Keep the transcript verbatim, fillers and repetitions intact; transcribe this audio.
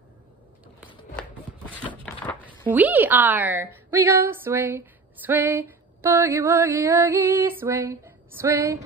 We are. We go sway, sway, boogie, woogie, oogie, sway, sway.